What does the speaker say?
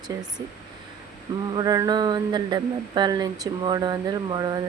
వచ్చేసి 270 రూపాయల నుంచి 300, 300.